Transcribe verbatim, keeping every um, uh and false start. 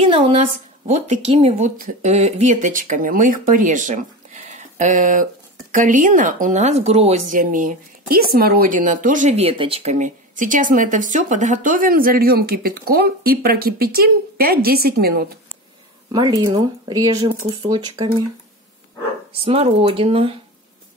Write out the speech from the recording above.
У нас вот такими вот э, веточками, мы их порежем. Э, калина у нас гроздьями и смородина тоже веточками. Сейчас мы это все подготовим, зальем кипятком и прокипятим пять-десять минут. Малину режем кусочками, смородина.